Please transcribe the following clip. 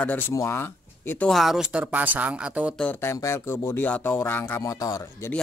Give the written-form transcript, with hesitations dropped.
Brother semua, itu harus terpasang atau tertempel ke bodi atau rangka motor. Jadi